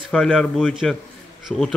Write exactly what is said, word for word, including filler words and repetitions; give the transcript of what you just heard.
Foliar bo'yicha shu.